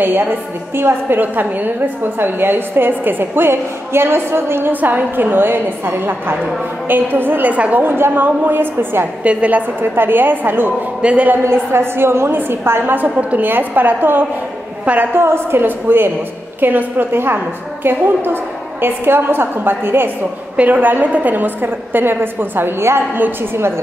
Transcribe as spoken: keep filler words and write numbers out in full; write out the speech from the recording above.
Medidas restrictivas, pero también es responsabilidad de ustedes que se cuiden, y a nuestros niños saben que no deben estar en la calle. Entonces les hago un llamado muy especial desde la Secretaría de Salud, desde la Administración Municipal, Más Oportunidades para Todos, para todos, que nos cuidemos, que nos protejamos, que juntos es que vamos a combatir esto, pero realmente tenemos que tener responsabilidad. Muchísimas gracias.